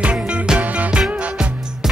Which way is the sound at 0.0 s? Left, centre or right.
Right.